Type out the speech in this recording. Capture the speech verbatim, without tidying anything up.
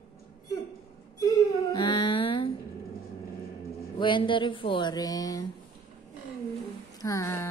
Ah? Vuoi andare fuori? Ah.